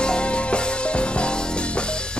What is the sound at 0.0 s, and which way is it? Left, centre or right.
Music, left.